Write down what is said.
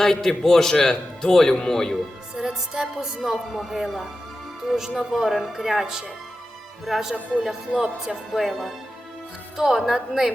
Дай ти, Боже, долю мою. Серед степу знов могила, тужно ворон кряче, вража куля хлопця вбила. Хто над ним?